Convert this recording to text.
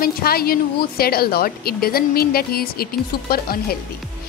When Cha Eun-woo said a lot, it doesn't mean that he is eating super unhealthy.